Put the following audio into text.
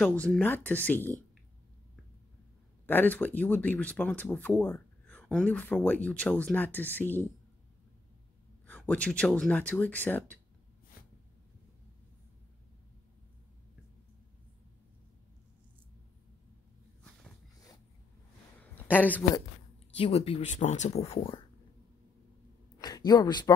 Chose not to see. That is what you would be responsible for. Only for what you chose not to see. What you chose not to accept. That is what you would be responsible for. You are responsible.